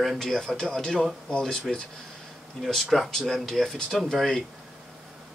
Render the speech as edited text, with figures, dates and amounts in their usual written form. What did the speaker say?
MDF. I did all this with, you know, scraps of MDF. It's done very